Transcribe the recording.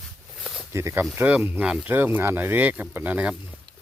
กิจกรรมเริ่มงานเริ่มงานอะไรเรียกกันปะนั้นนะครับ